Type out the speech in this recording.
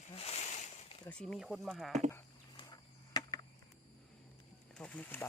ก็สิมีคนมาหา ดอกนี้ก็บ